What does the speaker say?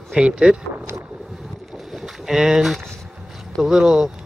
painted, and the little